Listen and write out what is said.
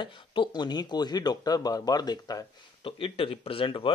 तो उन्हीं को ही डॉक्टर बार बार देखता है। तो it represent.